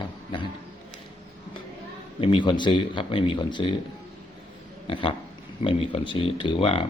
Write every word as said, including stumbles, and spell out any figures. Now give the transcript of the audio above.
นะ ไม่มีคนซื้อครับ ไม่มีคนซื้อ นะครับ ไม่มีคนซื้อถือว่า